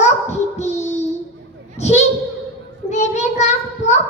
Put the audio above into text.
খিটি ছি দেবে কাক।